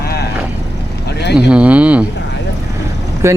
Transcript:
อือหือ เพื่อน